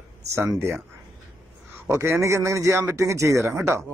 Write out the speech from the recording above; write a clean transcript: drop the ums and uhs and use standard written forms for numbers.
സന്ധ്യ. Okay, എനിക്ക് എന്തെങ്കിലും ചെയ്യാൻ പറ്റുമെങ്കിൽ ചെയ്തുതരാം കേട്ടോ.